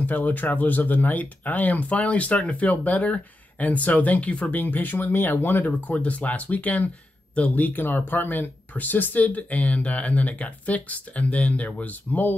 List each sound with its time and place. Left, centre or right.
0.0 s speech: left
5.7 s speech: left